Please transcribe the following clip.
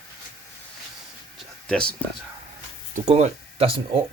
자, 됐습니다. 자, 뚜껑을 땄습니다.